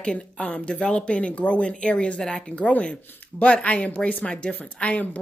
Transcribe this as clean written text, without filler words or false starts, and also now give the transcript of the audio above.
Can develop in and grow in areas that I can grow in. But I embrace my difference. I